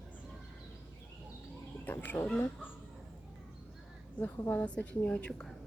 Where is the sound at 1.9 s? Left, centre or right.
Left.